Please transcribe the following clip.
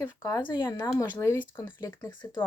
Вказує на можливість конфліктних ситуацій.